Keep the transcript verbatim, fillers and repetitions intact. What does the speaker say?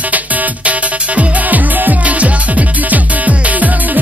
Pick it up, pick it up with me.